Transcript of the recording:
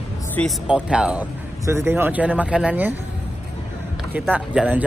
Swiss Hotel. So kita tengok macam mana makanannya. Kita jalan-jalan.